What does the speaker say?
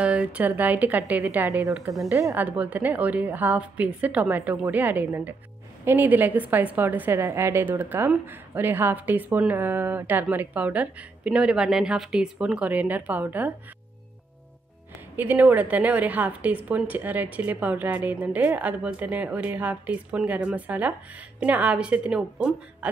ചെറുതായിട്ട് കട്ട് ചെയ്തിട്ട് ആഡ് ചെയ്ത് കൊടുക്കുന്നുണ്ട്. അതുപോലെ തന്നെ ഒരു half piece tomato കൂടി ആഡ് ചെയ്യുന്നുണ്ട്. ഇനി ഇതിലേക്ക് spice powders add ചെയ്ത് കൊടുക്കാം. ഒരു half teaspoon turmeric powder, പിന്നെ ഒരു 1.5 teaspoon coriander powder. ഇതിന്റെ കൂടെ തന്നെ ഒരു half teaspoon red chilli powder add ചെയ്യുന്നുണ്ട്. അതുപോലെ തന്നെ ഒരു ഹാഫ് ടീസ്പൂൺ ഗരം മസാല, പിന്നെ ആവശ്യത്തിന് ഉപ്പും.